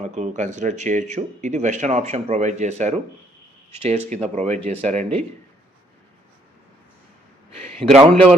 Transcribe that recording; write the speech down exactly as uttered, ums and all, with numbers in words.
మనకు కన్సిడర్ చేయొచ్చు. ఇది western option provide చేశారు. స్టేర్స్ కింద ప్రొవైడ్ చేశారండి. Ground level.